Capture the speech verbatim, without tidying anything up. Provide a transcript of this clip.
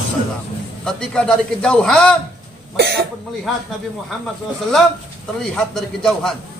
Ketika dari kejauhan, mereka pun melihat Nabi Muhammad shallallahu alaihi wasallam terlihat dari kejauhan.